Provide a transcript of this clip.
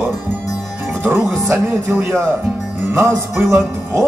Вдруг заметил я, нас было двое.